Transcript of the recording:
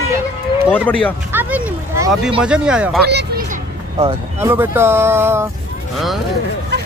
बहुत बढ़िया। अभी मजा नहीं आया। हेलो बेटा।